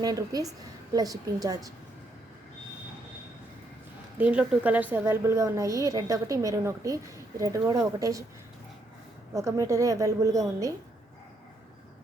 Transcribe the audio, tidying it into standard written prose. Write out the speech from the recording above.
₹9 plus shipping charge. దీంట్లో two colours అవైలబుల్గా ఉన్నాయి. రెడ్ ఒకటి, మెరూన్ ఒకటి. రెడ్ కూడా ఒకటే, 1 మీటరే అవైలబుల్గా ఉంది.